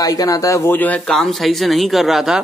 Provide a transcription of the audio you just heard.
Icon आता है वो जो है काम सही से नहीं कर रहा था।